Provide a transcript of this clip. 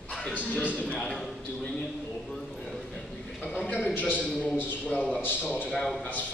It's just a matter of doing it over and over every day. I'm kind of interested in the ones as well that started out as